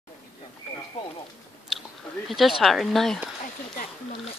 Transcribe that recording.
It is firing now. I think that's